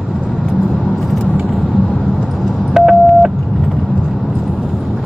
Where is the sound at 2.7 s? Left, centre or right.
Centre.